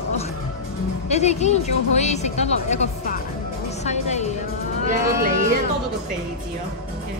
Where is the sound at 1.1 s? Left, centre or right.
Centre.